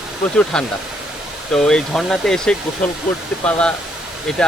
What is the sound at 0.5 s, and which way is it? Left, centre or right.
Speech, centre.